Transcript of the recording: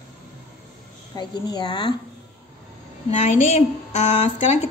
Kayak gini ya. Nah, ini sekarang kita